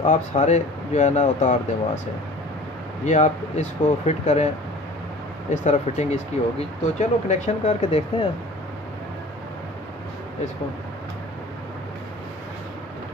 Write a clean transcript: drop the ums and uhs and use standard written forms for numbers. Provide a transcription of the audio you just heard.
आप सारे जो है ना उतार दें वहाँ से। ये आप इसको फिट करें, इस तरह फिटिंग इसकी होगी। तो चलो कनेक्शन करके देखते हैं इसको।